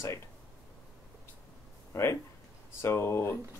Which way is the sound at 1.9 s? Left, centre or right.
Left.